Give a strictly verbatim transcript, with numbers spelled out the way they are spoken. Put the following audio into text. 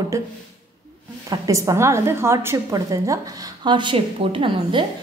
போட்டு ப்ராக்டிஸ் பண்ணலாம். அல்லது ஹார்ட் ஷேப் போட தெரிஞ்சால் ஹார்ட் ஷேப் போட்டு நம்ம வந்து.